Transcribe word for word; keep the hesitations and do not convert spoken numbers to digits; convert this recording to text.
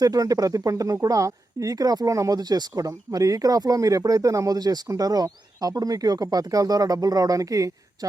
చేసేటువంటి ప్రతి పంటను కూడా ఈ క్రాఫ్లో నమోదు చేసుకోవడం. మరి ఈ క్రాఫ్లో మీరు ఎప్పుడైతే నమోదు చేసుకుంటారో అప్పుడు మీకు ఈ యొక్క పథకాల ద్వారా డబ్బులు రావడానికి.